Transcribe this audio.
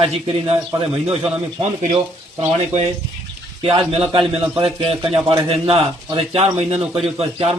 કરીને પછી મહિનો છો અમે ફોન કર્યો, પણ મને કોઈ કે આજ મેલા કાલ મેલા, પછી કે કન્યા પાડે છે ના. પછી 4 મહિનાનું કર્યું, પછી 4.